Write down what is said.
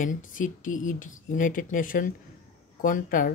UNCTAD, United Nation Counter.